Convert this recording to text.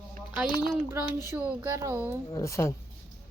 Ayun yung brown sugar, oh. Saan?